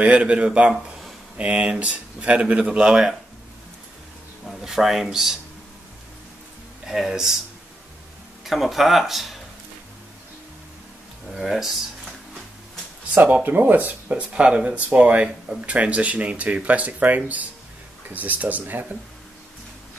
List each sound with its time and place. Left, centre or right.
0.0 s speech: right
4.5 s speech: centre
6.9 s speech: centre
8.5 s speech: centre
11.3 s speech: centre
13.1 s speech: right
15.2 s speech: centre
15.7 s speech: right